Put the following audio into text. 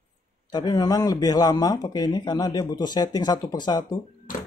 Tapi memang lebih lama pakai ini karena dia butuh setting satu persatu.